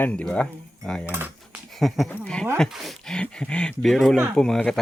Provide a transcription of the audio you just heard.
Di ba? Ayan. Biro lang po mga.